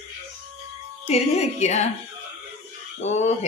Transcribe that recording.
തിരിഞ്ഞു നിൽക്കുക. ഓ.